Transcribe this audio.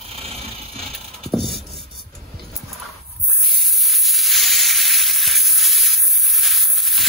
(no speech)